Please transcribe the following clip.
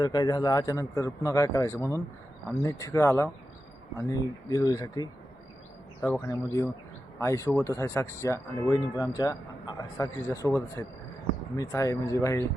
जर काही झालं अचानक तर पुन्हा काय करायचं, म्हणून आम्ही नीट ठिकाण आला आणि डिलिव्हरीसाठी दवाखान्यामध्ये येऊन आई सोबतच आहे साक्षीच्या आणि वहिनी पण आमच्या साक्षीच्या सोबतच आहेत. मीच आहे म्हणजे बाहेर.